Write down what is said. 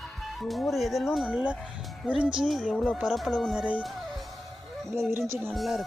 ஒவ்வொரு இதழும் நல்லா விரிஞ்சு எவ்வளோ பரப்பளவு நல்லா விரிஞ்சு நல்லா இருக்கும்.